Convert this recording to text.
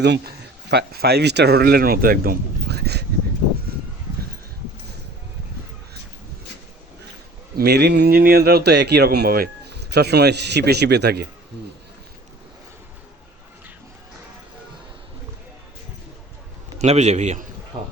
একদম 5 স্টার হোটেলের মতো একদম। মেরিন ইঞ্জিনিয়াররাও তো একই রকমভাবে সবসময় শিপে শিপে থাকে। না বিজয় ভাইয়া।